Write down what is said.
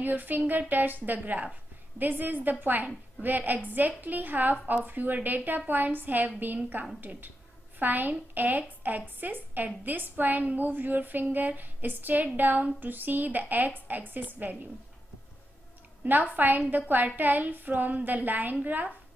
Your finger touch the graph. This is the point where exactly half of your data points have been counted. Find x-axis. At this point, move your finger straight down to see the x-axis value. Now find the quartile from the line graph.